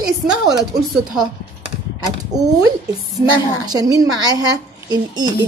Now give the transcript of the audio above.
اسمها ولا تقول صوتها؟ هتقول اسمها، عشان مين معاها؟ ال E.